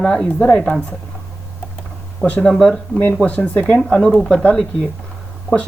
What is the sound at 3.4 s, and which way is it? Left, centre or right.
Speech, left.